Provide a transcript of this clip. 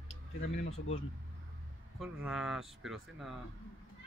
Και ένα μήνυμα στον κόσμο. Ο κόσμος να συσπειρωθεί, να